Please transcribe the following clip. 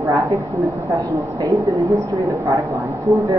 Graphics in the professional space and the history of the product line. So we're very